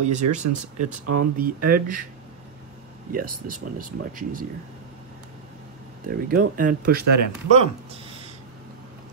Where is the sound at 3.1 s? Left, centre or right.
Right.